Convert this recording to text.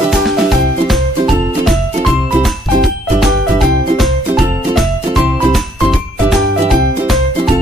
(no speech)